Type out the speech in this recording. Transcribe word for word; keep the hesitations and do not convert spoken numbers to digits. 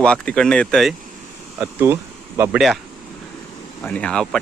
वाघ तिकडनं येतंय, अत्तू बबड्या आणि हा.